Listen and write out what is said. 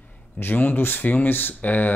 De um dos filmes.